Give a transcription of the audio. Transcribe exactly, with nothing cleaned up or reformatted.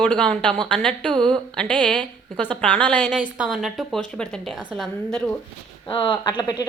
తోడుగా ఉంటాము అన్నట్టు, అంటే మీకోసం ప్రాణాలైనా ఇస్తాం అన్నట్టు పోస్టులు పెడుతుంటే అసలు అందరూ అట్లా పెట్టే.